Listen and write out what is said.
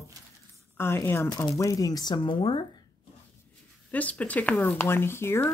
I am awaiting some more. This particular one here